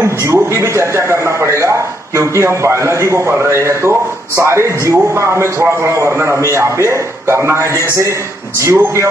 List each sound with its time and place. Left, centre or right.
0.0 s a man's voice: right